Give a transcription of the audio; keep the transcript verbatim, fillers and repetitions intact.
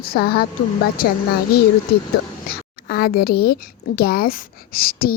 ಸಹ ತುಂಬ ಚೆನ್ನಾಗಿ ಇರುತ್ತಿತ್ತು. ಆದರೆ ಗ್ಯಾಸ್ ಸ್ಟೀ.